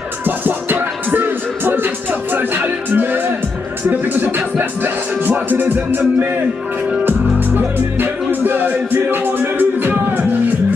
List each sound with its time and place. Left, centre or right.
0.2 s music: right
7.1 s music: right